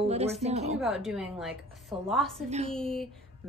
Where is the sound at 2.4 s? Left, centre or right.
Right.